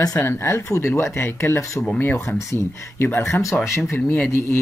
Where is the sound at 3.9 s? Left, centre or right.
Left.